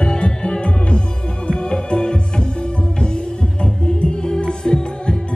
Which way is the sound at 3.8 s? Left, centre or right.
Left.